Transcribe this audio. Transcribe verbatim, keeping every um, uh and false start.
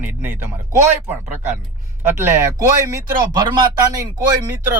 જ નહીં તમારે કોઈ પણ પ્રકારની. એટલે કોઈ મિત્રો ભરમાતા નહીં, કોઈ મિત્ર.